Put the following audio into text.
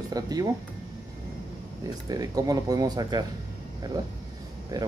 Ilustrativo de cómo lo podemos sacar, ¿verdad? Pero